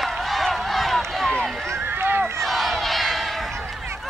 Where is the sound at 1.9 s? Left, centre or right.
Right.